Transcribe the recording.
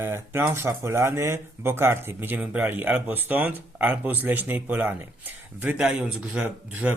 Plansza polany, bo karty będziemy brali albo stąd, albo z leśnej polany. Wydając drzewo.